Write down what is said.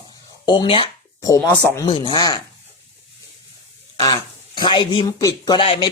องค์เนี้ย ผมเอา25,000อ่ะใครพิมพ์ปิดก็ได้ไม่